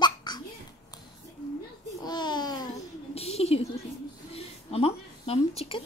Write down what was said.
Mama, mama chicken.